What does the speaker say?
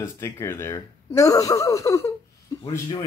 The sticker there. No. What is she doing?